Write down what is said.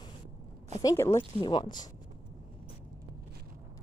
I think it licked me once.